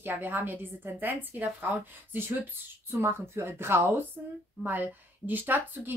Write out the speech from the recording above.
Ja, wir haben ja diese Tendenz wieder Frauen, sich hübsch zu machen für draußen, mal in die Stadt zu gehen.